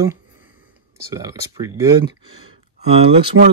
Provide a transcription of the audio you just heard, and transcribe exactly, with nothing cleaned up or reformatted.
So that looks pretty good. Uh, looks more